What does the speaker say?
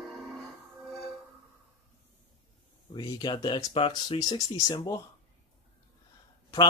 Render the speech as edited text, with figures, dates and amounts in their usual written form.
We got the Xbox 360 symbol.